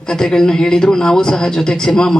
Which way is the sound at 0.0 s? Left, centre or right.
Centre.